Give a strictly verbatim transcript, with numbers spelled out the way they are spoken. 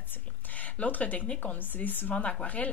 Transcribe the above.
L'autre technique qu'on utilise souvent en aquarelle,